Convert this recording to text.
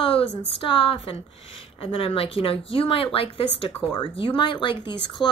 And stuff, and then I'm like, you know, you might like this decor, you might like these clothes.